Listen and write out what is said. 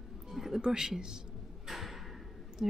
Look at the brushes. They're